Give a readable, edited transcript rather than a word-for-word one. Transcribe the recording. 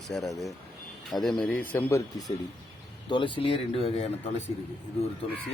சேராது. அதேமாரி செம்பருத்தி செடி, துளசிலேயே ரெண்டு வகையான துளசி இருக்குது. இது ஒரு துளசி.